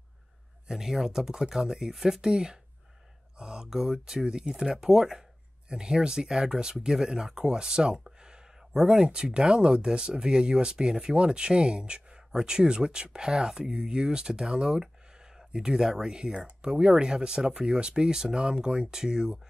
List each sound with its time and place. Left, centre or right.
0.7 s speech: centre
16.3 s speech: right